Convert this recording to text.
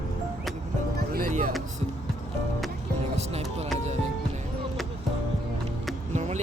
বিভিন্ন ধরনের ইয়ে আছে, স্নাইপ করা যায় এখানে। নর্মালি।